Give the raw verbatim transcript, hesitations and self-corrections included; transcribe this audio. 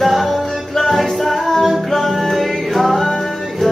ลึกไกลแสนไกล หาย